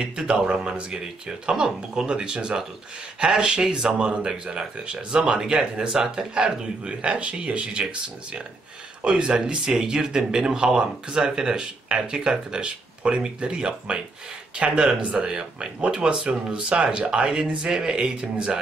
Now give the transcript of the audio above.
Davranmanız gerekiyor. Tamam mı? Bu konuda da içiniz rahat olsun. Her şey zamanında güzel arkadaşlar. Zamanı geldiğinde zaten her duyguyu, her şeyi yaşayacaksınız yani. O yüzden liseye girdim, benim havam, kız arkadaş, erkek arkadaş polemikleri yapmayın. Kendi aranızda da yapmayın. Motivasyonunuzu sadece ailenize ve eğitiminize